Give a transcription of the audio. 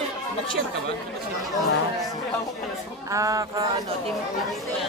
Nag-share ka ba? Ano, team.